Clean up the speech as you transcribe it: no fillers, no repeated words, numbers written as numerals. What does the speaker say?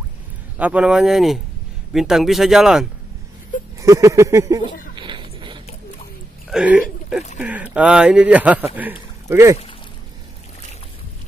Apa namanya ini? Bintang bisa jalan. Ah, ini dia. Oke.